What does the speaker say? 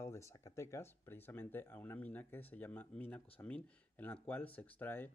De Zacatecas, precisamente a una mina que se llama Mina Cozamin, en la cual se extrae.